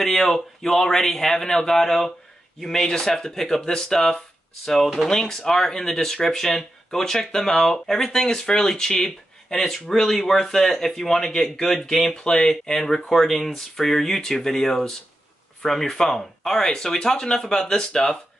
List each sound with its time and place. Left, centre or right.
0.0 s speech: centre
4.8 s speech: centre
5.1 s speech: centre